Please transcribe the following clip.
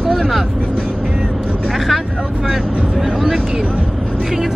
Column af. Hij gaat over mijn onderkin. Ik ging het